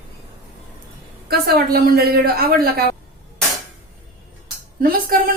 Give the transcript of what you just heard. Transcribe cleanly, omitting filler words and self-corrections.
कसा वाटला मंडळी व्हिडिओ? आवडला का? नमस्कार.